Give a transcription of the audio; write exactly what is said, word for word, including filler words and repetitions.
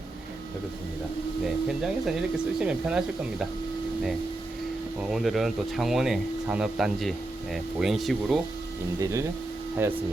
그렇습니다. 네, 현장에서는 이렇게 쓰시면 편하실 겁니다. 네, 어, 오늘은 또 창원의 산업단지, 네, 보행식으로 임대를 하였습니다.